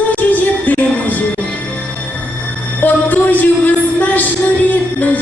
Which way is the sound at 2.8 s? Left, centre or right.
Left.